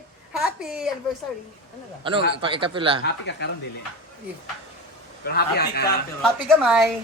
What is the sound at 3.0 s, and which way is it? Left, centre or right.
Speech, left.